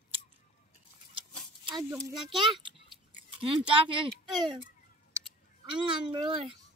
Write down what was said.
Adung lake. Chakhe. Ang ngamroi.